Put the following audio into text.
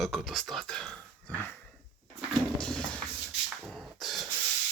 Так от достати. Так. От.